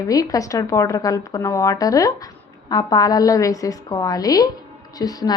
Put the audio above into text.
ఇవి custard powder కలుపుకున్న water ఆ పాలల్లో వేసేసుకోవాలి. చూస్తున్నారు.